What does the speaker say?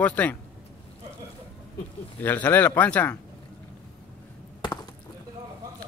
Poste. Y se le sale la panza.